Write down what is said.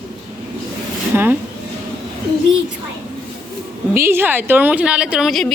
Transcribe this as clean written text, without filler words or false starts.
হ্যাঁ, বীজ হয়। বীজ হয়? তরমুজ না হলে তরমুজের।